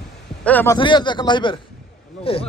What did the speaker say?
إيه matériel ذاك الله يبارك. إيه.